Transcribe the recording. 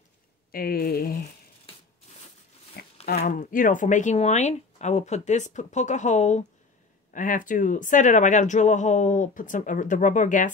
You know, for making wine. I will put this, poke a hole. I have to set it up. I got to drill a hole, put some the rubber gas.